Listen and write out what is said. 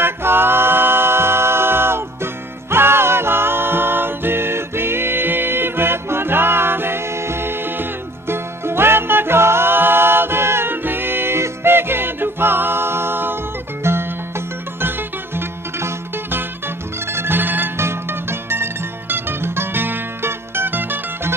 Home, how I long to be with my darling when the golden leaves begin to fall.